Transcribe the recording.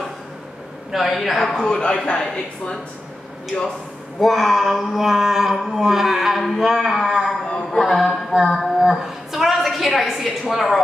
No, you don't have one. Good, okay, excellent. Yours. So when I was a kid, I used to get toilet roll.